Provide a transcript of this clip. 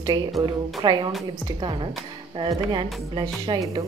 ഒരു ക്രയോൺ ലിപ്സ്റ്റിക്കാണ്. ഇത് ഞാൻ ബ്ലഷായിട്ടും.